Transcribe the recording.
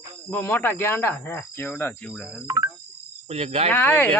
બહુ મોટા ગેંડા છે. કેવડા ચીવડા. ઓલી ગાય. ના, એ.